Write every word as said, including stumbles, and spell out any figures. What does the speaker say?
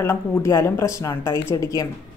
വെള്ളം കൂടിയാലും പ്രശ്നമാണ് കേട്ടോ ഈ ചെടിക്ക്.